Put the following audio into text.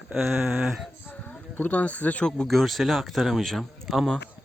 Buradan size çok bu görseli aktaramayacağım ama.